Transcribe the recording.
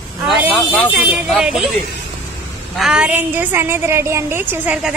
Orange juice అనేది ready. Orange juice అనేది ready అండి. చూసారు కదా.